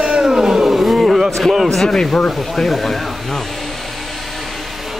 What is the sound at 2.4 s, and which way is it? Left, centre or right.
Speech, centre.